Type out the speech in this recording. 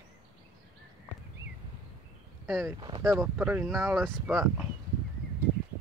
Evo prvi nalaz, pa.